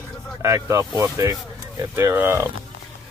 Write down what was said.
act up or if they're